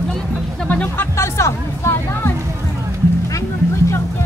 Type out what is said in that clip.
ខ្ញុំអត់ទៅសោះស្ដាយដល់។ អញមិនអង្គុយចង់។